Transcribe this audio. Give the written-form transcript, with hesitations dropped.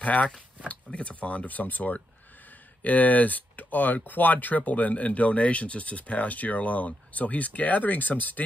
PAC, I think it's a fund of some sort, is quad-tripled in donations just this past year alone. So he's gathering some steam.